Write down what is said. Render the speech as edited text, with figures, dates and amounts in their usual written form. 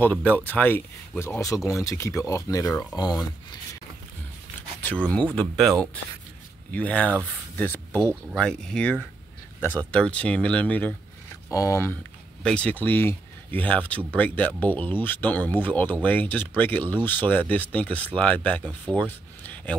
Hold the belt tight was also going to keep your alternator on. To remove the belt, you have this bolt right here. That's a 13 millimeter. Basically, you have to break that bolt loose. Don't remove it all the way. Just break it loose so that this thing can slide back and forth. And